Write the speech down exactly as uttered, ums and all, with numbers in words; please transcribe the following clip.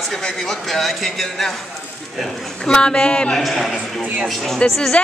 It's gonna make me look bad. I can't get it now. Come on, babe. This is it.